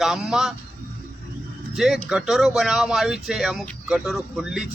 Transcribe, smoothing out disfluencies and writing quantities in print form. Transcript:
ગામમાં જે ગટરો બનાવવામાં આવી છે, અમુક ગટરો ખુલ્લી.